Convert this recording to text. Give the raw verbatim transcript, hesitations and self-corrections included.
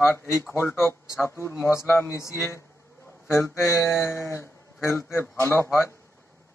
আর এই খোলটোক ছাতুর মশলা মিশিয়ে ফেলতে ফেলতে ভালো হয়।